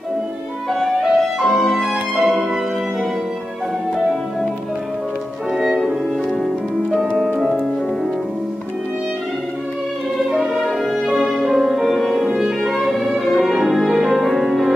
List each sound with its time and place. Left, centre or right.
0.7 s music: centre
5.5 s music: centre
10.1 s music: centre
12.3 s music: centre
12.6 s music: centre